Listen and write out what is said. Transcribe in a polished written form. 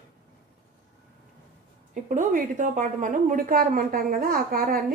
ఇప్పుడు వీటితో పాటు మనం ముడికారం అంటాం కదా, ఆ కారాన్ని.